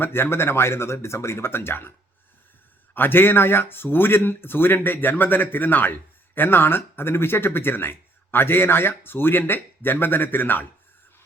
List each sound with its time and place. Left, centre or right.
0.0 s speech: left
2.9 s speech: left